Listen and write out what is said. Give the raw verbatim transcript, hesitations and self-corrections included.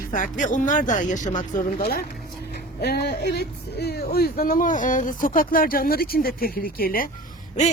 Fert ve onlar da yaşamak zorundalar. Ee, evet, e, o yüzden ama e, sokaklar canlar için de tehlikeli. Ve